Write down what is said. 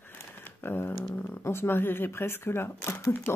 On se marierait presque là, dans